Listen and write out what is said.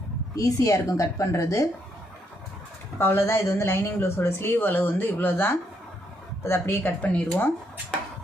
ஈஸியாக இருக்கும் கட் பண்ணுறது. அவ்வளோதான். இது வந்து லைனிங் ப்ளவுஸோட ஸ்லீவ் அளவு வந்து இவ்வளோ தான். அதை அப்படியே கட் பண்ணிடுவோம்.